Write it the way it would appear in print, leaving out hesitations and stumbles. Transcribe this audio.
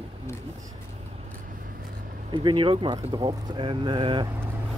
Niet. Ik ben hier ook maar gedropt en.